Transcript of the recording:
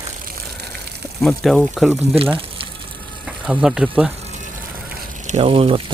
ಮತ್ತು ಯಾವ ಕಲ್ಲು ಬಂದಿಲ್ಲ. ಹಲ್ದ ಟ್ರಿಪ್ ಯಾವ ಇವತ್ತು.